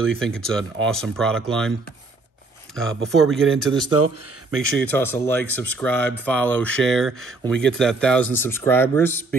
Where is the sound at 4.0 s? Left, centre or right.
Right.